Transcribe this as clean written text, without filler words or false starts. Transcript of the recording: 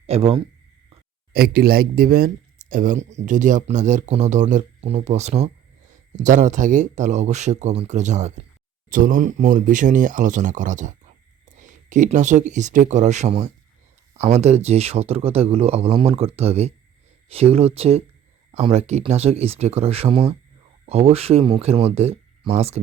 এবং একটি লাইক দিবেন এবং যদি আপনাদের কোনো ধরনের কোনো প্রশ্ন জানার থাকে তাহলে অবশ্যই কমেন্ট করে জানাবেন। চলুন মূল বিষয় নিয়ে আলোচনা করা যাক। কীটনাশক স্প্রে করার সময় আমাদের যে সতর্কতাগুলো অবলম্বন করতে হবে সেগুলো হচ্ছে, আমরা কীটনাশক স্প্রে করার সময় অবশ্যই মুখের মধ্যে মাস্ক।